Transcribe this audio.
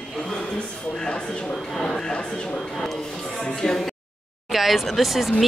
Guys, this is me.